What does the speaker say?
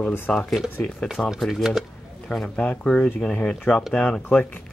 Over the socket, see it fits on pretty good. Turn it backwards, you're going to hear it drop down and click.